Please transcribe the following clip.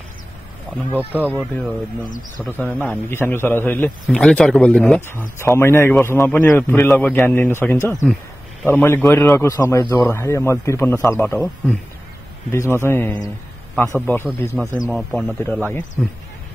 अनुभव त अब त्यो छोटो समयमा हामी किसानको छोराछोरीले अलिक चर्को बोलिदिनु ल। 6 महिना एक वर्षमा पनि यो पुरै लगभग ज्ञान लिन सकिन्छ। तर मैले गरिरहेको समय जोड्दाखेरि मैले 53 सालबाट हो, बिचमा चाहिँ 5-7 वर्ष बिचमा चाहिँ म पढ्नतिर लागेँ।